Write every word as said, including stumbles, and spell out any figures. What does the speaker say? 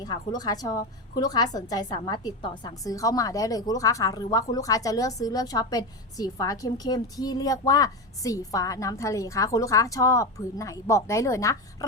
ค่ะ คุณลูกค้าชอบ คุณลูกค้าสนใจสามารถติดต่อสั่งซื้อเข้ามาได้เลยคุณลูกค้าค่ะหรือว่าคุณลูกค้าจะเลือกซื้อเลือกช็อปเป็นสีฟ้าเข้มๆที่เรียกว่าสีฟ้าน้ำทะเลค่ะ คุณลูกค้าชอบผืนไหนบอกได้เลยนะ